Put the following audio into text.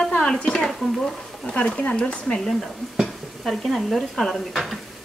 താളിച്ച് ചേർക്കുമ്പോൾ കറിക്ക് നല്ലൊരു സ്മെല്ലുണ്ടാവും, കറിക്ക് നല്ലൊരു കളറും കിട്ടും.